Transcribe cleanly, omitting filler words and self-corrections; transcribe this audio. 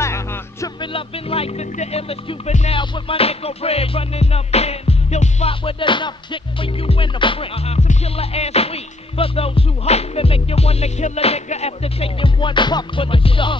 Tripping, loving life is the illest juvenile with my nigga Red running up in your spot with enough dick for you and a friend. Some killer ass weed for those who huff and make you wanna kill a nigga after taking one puff of the stuff.